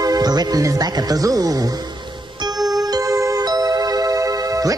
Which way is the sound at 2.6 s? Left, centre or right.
Right.